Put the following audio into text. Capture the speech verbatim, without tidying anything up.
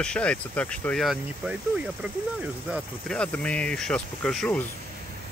Возвращается, так что я не пойду, я прогуляюсь, да, тут рядом, и сейчас покажу.